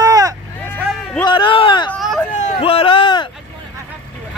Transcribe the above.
What up? What up?